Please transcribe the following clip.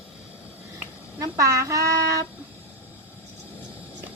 น้ำปลาครับ